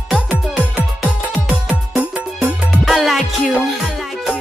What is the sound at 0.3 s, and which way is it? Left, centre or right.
Music, right.